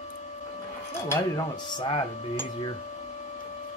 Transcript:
If I laid it on its side, it'd be easier.